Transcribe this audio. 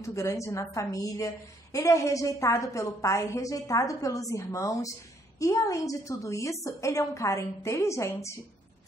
Grande na família. Ele é rejeitado pelo pai, rejeitado pelos irmãos. E além de tudo isso, ele é um cara inteligente,